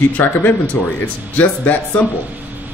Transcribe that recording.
Keep track of inventory. It's just that simple.